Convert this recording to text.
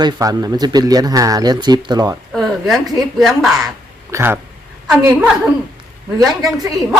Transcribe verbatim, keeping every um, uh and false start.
ยฝันน่ะมันจะเป็นเหรียญห้าเหรียญสิบตลอด เออเหรียญสิบเหรียญบาท ครับ อันนี้มันเหรียญจังสี่บ